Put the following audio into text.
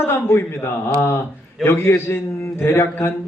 안 보입니다. 아, 여기 계신 대략 한